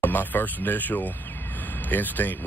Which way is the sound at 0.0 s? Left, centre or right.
Left.